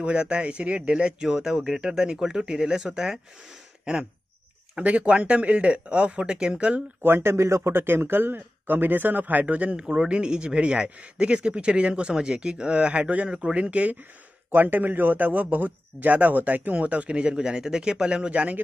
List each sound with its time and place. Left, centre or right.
0.0 s speech: right
4.7 s speech: right
7.0 s speech: right
7.8 s speech: right
14.5 s a man's voice: right